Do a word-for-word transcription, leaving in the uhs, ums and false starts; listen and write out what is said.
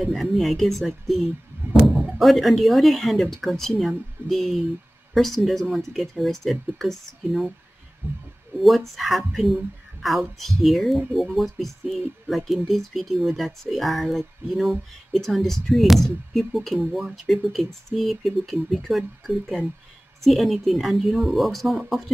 I mean, I guess like the on the other hand of the continuum, the person doesn't want to get arrested because, you know, what's happening out here, what we see like in this video, that's are like, you know, it's on the streets, people can watch, people can see, people can record, people can see anything. And you know, also often.